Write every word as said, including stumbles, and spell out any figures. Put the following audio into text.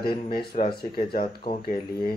दिन मेष राशि के जातकों के लिए।